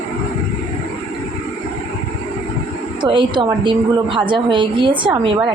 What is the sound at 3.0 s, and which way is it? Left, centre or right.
A woman's voice, centre.